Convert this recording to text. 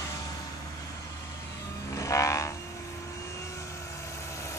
(no speech)